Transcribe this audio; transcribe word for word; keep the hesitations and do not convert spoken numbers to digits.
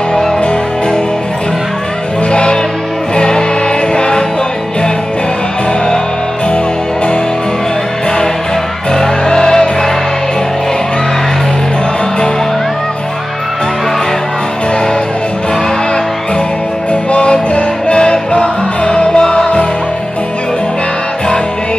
ฉันแพ้ทางคนอย่างเธอ โปรดเธอนะขอ วอน หยุดน่ารักได้